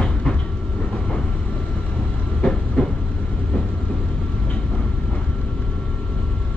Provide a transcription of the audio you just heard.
(no speech)